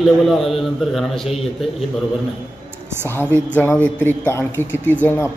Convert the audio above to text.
लेवलवर आल्यानंतर घराणेशाही येते हे बरोबर नाही. 6 जणांव्यतिरिक्त आणखी किती जण?